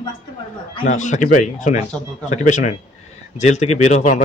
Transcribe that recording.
না সাকিব ভাই শোনেন, সাকিব ভাই শোনেন, জেল থেকে বের হওয়ার পর আমরা।